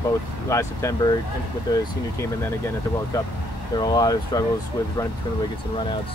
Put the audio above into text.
Both last September with the senior team and then again at the World Cup, there were a lot of struggles with running between the wickets and runouts.